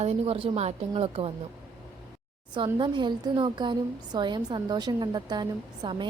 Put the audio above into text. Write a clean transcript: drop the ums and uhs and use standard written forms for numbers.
അതിന് കുറച്ച് മാറ്റങ്ങളൊക്കെ വന്നു. സ്വന്തം ഹെൽത്ത് നോക്കാനും സ്വയം സന്തോഷം കണ്ടെത്താനും സമയം.